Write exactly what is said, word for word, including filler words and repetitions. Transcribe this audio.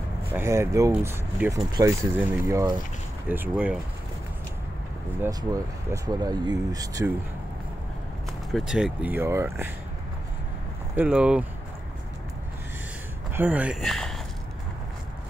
I had those different places in the yard as well. And that's what that's what I use to protect the yard. Hello. All right.